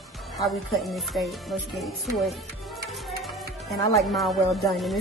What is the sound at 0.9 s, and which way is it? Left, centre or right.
Speech, centre.